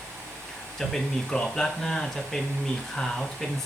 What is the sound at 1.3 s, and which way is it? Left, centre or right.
Speech, centre.